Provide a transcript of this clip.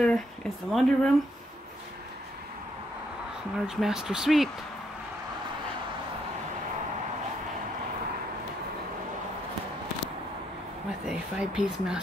Here is the laundry room. Large master suite with a 5-piece master.